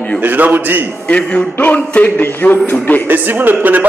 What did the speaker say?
Et je dois vous dire, if you don't take the yoke today, et si vous ne prenez pas